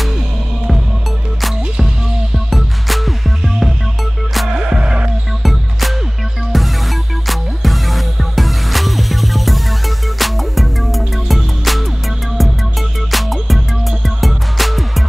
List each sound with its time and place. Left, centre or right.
2.3 s music: centre
4.5 s music: centre
5.4 s music: centre
13.1 s music: centre